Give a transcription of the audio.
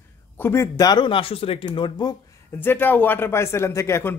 খুবই দারুণ আসুসের একটি নোটবুক, যেটা water by channel থেকে এখন।